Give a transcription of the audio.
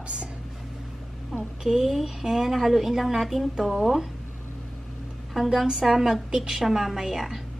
Okay, and haluin lang natin to hanggang sa mag-thick siya mamaya.